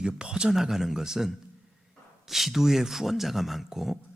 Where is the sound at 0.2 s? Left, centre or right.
Centre.